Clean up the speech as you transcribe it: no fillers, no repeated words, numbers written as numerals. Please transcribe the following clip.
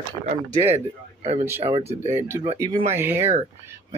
I'm dead. I haven't showered today. Dude, even my hair.